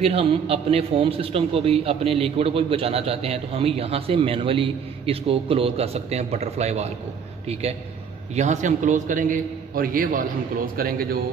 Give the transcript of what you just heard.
फिर हम अपने फोम सिस्टम को भी, अपने लिक्विड को भी बचाना चाहते हैं, तो हम यहाँ से मैनुअली इसको क्लोज कर सकते हैं बटरफ्लाई वाल को, ठीक है। यहाँ से हम क्लोज़ करेंगे और ये वाल हम क्लोज़ करेंगे जो।